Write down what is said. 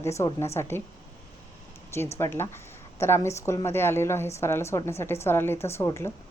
सोडण्यासाठी चिंचवडला. तर आम्ही स्कूलमध्ये आलेलो आहे स्वराला सोडण्यासाठी. स्वराला इथं सोडलं.